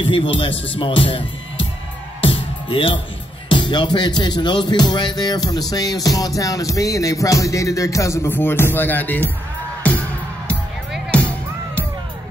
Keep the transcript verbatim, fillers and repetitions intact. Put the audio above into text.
People less a small town. Yep. Y'all pay attention. Those people right there from the same small town as me, and they probably dated their cousin before, just like I did. Here we go.